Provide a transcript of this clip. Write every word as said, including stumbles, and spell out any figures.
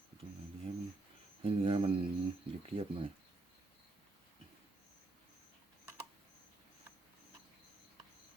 ตรงไหนดีให้มันให้เนื้อมันเรียบๆหน่อย